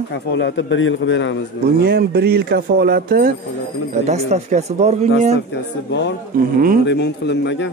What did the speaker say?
Kafolati 1 yil qilib beramiz. Bunga ham 1 yil kafolati, Kafolatini 1 yil. Доставка si bor bunga ham. Доставка si bor. Remont qilinmagan.